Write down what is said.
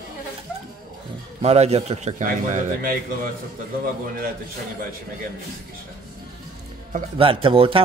Maradjatok csak Jani mellett. Megmondod, hogy melyik lovat szoktad lovagolni, lehet, hogy Sanyi bácsi meg emlékszik is rá. Várj, te voltál?